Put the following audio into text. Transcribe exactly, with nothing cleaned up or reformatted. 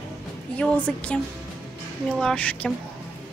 Ёзики, милашки.